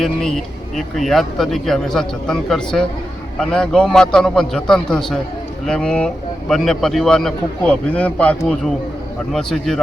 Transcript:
એક યાદ તરીકે હંમેશા જતન કરશે અને ગૌ માતાનું પણ જતન થશે. એટલે હું બંને પરિવારને ખૂબ ખૂબ અભિનંદન પાઠવું છું. હનુમતસિંહજી.